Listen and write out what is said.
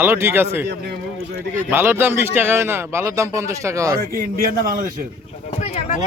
ভালো ঠিক আছে, ভালোর দাম 20 টাকা হয় না, ভালোর দাম 50 টাকা হয়। কি ইন্ডিয়ান না বাংলাদেশের?